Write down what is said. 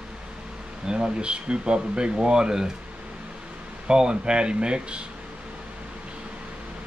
And then I'll just scoop up a big wad of pollen patty mix.